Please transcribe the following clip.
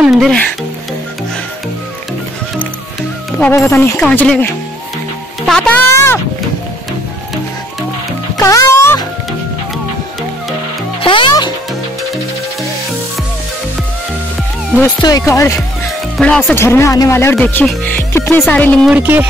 मंदिर है। पापा पता नहीं कहाँ चले गए। पापा कहाँ हो? हैं? दोस्तों एक और बड़ा सा झरना आने वाला है और देखिए कितने सारे लिंगुड़ के।